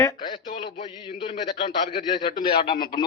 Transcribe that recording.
క్రైస్తవులు పోయి హిందువుల మీద ఎక్కడ టార్గెట్ చేసినట్టు మీరు.